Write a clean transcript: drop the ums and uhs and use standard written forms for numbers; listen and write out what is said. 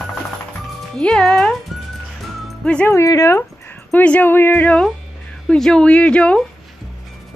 Yeah. Who's a weirdo? Who's a weirdo? Who's a weirdo?